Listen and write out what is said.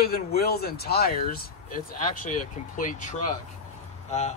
Other than wheels and tires, it's actually a complete truck.